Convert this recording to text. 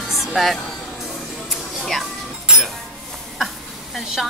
But yeah. Yeah. And Sean.